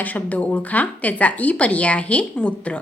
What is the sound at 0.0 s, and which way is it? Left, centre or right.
Speech, left.